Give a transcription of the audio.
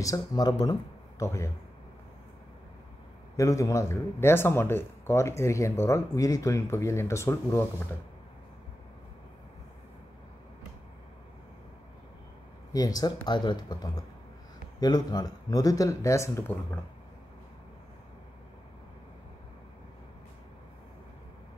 Sir மரபணு தொகையாகும். 73வது கேள்வி, டேசாம் ஆண்டு கார்ல் எரிகே என்பவரால் உயிரி தொழில்நுட்பவியல் என்ற சொல் உருவாக்கப்பட்டது. ஏன் சார் 1919. 74 நொதித்தல் டேஸ் என்று பொருள்படும்.